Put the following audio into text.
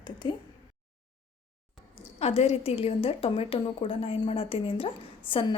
ಆಗ್ತೈತಿ. ಅದೇ ರೀತಿ ಇಲ್ಲಿ ಒಂದು ಟೊಮೆಟೊನು ಕೂಡ ನಾ ಏನು ಮಾಡತ್ತೀನಿ ಅಂದ್ರೆ ಸಣ್ಣ.